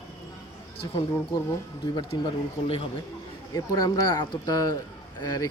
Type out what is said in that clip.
কিছুক্ষণ রোল করব, দুইবার তিনবার রোল করলেই হবে। এরপরে আমরা আতরটা রেখে।